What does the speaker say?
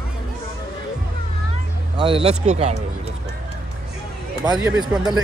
हाँ, let's go car, let's go. तो बस ये अभी इसको अंदर ले।